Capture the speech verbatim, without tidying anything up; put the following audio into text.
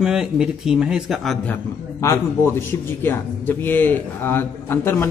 में मेरी थीम है इसका आध्यात्म, आत्मबोध, शिव जी क्या जब ये अंतर्मन।